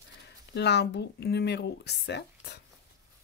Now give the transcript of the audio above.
L'embout numéro 7.